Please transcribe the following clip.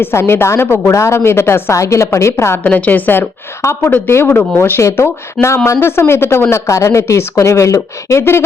సన్నిధానపు గుడారం ఎదుట సాగిలపడి ప్రార్థన చేశారు. అప్పుడు దేవుడు మోషేతో, నా మందసం ఎదుట ఉన్న కర్రని తీసుకుని వెళ్ళు. ఎదురుగా